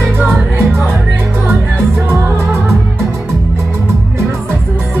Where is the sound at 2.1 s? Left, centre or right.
Right.